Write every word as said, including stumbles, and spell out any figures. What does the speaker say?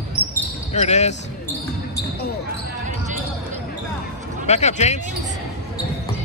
There it is. Back up, James.